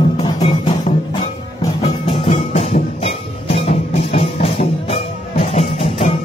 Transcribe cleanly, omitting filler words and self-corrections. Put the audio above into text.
(no speech)